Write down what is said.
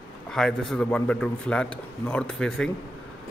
Hi, this is a one bedroom flat, north facing.